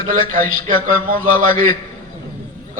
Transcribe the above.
তাহলে খাইস কে? কয় মজা লাগে।